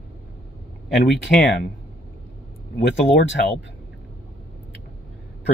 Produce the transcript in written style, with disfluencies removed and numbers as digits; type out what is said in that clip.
And we can, with the Lord's help,